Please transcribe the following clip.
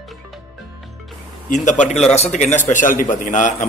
இந்த பர்டிகுலர் ரசத்துக்கு என்ன ஸ்பெஷாலிட்டி பார்த்தீங்கன்னா, நம்ம